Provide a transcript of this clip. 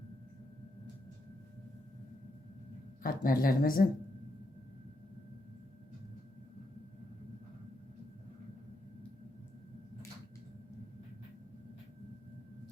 Katmerlerimizin.